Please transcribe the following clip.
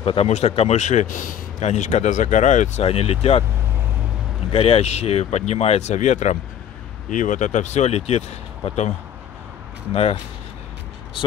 Потому что камыши, они же когда загораются, они летят, горящие, поднимаются ветром. И вот это все летит потом на